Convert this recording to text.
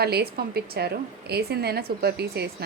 వాళ్ళు వేసి పంపించారు. వేసిందైనా సూపర్ పీస్ వేసిన.